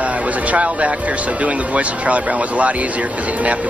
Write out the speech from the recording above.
I was a child actor, so doing the voice of Charlie Brown was a lot easier because he didn't have to